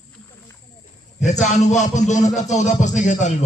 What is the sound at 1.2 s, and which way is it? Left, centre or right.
Music, left.